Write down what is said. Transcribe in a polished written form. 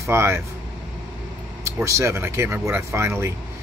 5 or 7. I can't remember what I finally